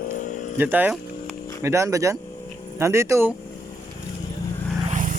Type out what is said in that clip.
Diyan tayo? May daan ba dyan? Nandito oh.